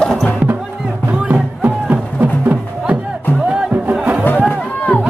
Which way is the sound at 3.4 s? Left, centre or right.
Centre.